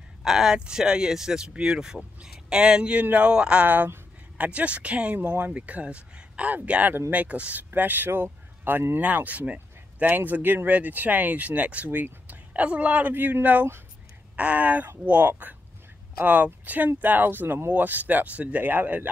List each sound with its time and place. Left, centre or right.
0.2 s speech: centre
3.6 s speech: right